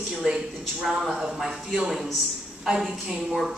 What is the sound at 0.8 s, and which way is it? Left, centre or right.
A man's voice, centre.